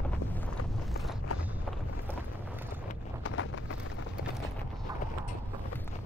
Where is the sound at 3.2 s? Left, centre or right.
Left.